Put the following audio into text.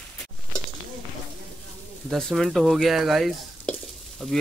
10 minute हो गया है गाइस। अब ये।